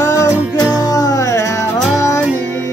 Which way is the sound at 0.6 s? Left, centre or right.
Left.